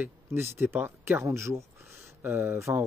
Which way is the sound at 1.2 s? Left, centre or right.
Right.